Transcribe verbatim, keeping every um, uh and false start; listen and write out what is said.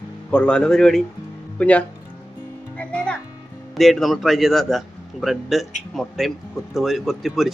കൊള്ളാലോ പരിപാടി കുഞ്ഞാ. ആദ്യമായിട്ട് നമ്മൾ ട്രൈ ചെയ്ത അതാ ബ്രെഡ് മുട്ടയും കൊത്തു കൊത്തി.